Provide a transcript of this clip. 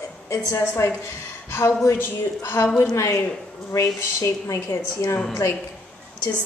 It says like, how would my rape shape my kids? You know, like just.